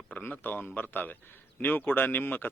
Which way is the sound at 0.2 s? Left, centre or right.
Left.